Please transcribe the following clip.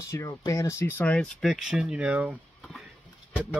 You know, fantasy, science fiction, you know, hypno.